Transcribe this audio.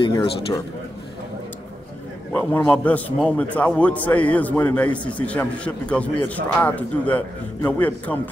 Being here as a Terp? Well, one of my best moments, I would say, is winning the ACC championship because we had strived to do that. You know, we had come